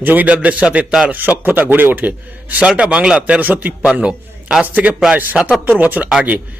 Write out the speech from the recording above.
জমিদারদের সাথে তার সখ্যতা গড়ে ওঠে। সালটা বাংলা 1353, আজ থেকে প্রায় 77 বছর আগে।